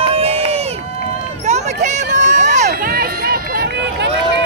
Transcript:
Go, Michaela! Guys, go, Chloe! Go, Michaela!